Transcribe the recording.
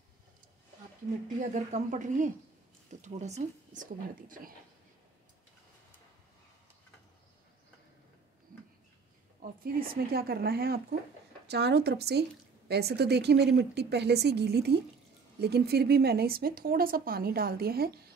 आपकी मिट्टी अगर कम पड़ रही है तो थोड़ा सा इसको भर दीजिए। और फिर इसमें क्या करना है आपको, चारों तरफ से, वैसे तो देखिए मेरी मिट्टी पहले से ही गीली थी, लेकिन फिर भी मैंने इसमें थोड़ा सा पानी डाल दिया है।